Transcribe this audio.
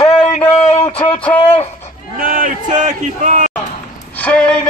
Say no to Toft! No Turkey fire! Say